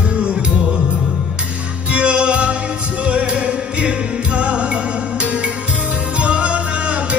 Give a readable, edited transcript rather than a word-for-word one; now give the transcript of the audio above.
伴，就爱找灯塔。我若。